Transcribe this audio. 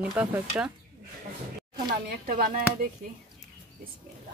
পাখো একটা। এখন আমি একটা বানায় দেখি। বিসমিল্লাহ।